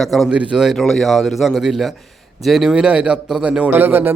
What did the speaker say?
ചക്രം തിരിച്ചതായിട്ടുള്ള യാതൊരു സംഗതിയില്ല. ജെനുവിനായിട്ട് അത്ര തന്നെ ഓടി തന്നെ.